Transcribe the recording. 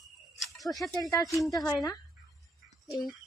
সর্ষের তেলটা আর কিনতে হয় না, এই।